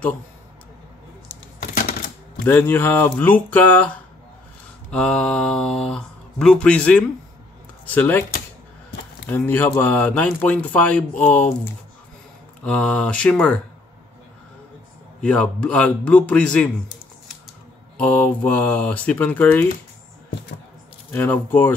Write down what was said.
To. Then you have Luka Blue Prizm Select. And you have a 9.5 of Shimmer. Yeah, Blue Prism of Stephen Curry. And of course,